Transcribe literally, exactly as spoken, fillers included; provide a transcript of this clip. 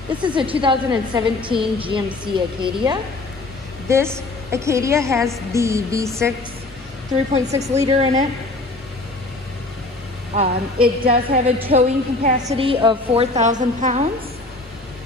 This is a two thousand seventeen G M C Acadia. This Acadia has the V six three point six liter in it. Um, it does have a towing capacity of four thousand pounds.